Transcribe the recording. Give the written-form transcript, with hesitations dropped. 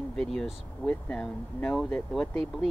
Videos with them know that what they believe.